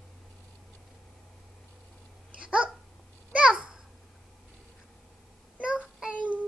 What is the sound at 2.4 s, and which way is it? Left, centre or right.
Babbling, centre.